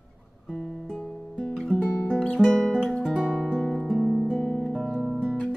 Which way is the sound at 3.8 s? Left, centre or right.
Centre.